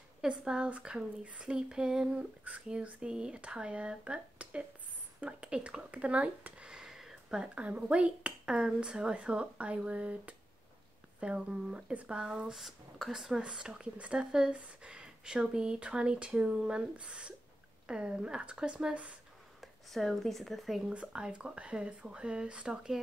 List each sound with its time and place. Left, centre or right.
0.2 s speech: centre
2.4 s speech: right; by 7.4 s centre
7.4 s speech: right
12.2 s speech: centre
13.4 s speech: centre
19.6 s speech: centre
20.9 s speech: right